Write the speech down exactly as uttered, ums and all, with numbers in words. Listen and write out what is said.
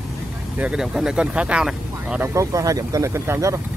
Thì cái điểm cân này cân khá cao này. Ở Đầm Cốc có hai điểm cân này cân cao nhất rồi.